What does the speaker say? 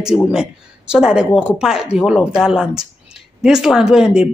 Women so that they go occupy the whole of that land. This land wey they.